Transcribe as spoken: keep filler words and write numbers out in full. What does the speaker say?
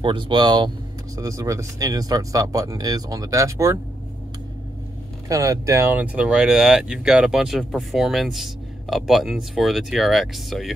As well. So this is where this engine start stop button is on the dashboard. Kind of down and to the right of that, you've got a bunch of performance uh, buttons for the T R X. So you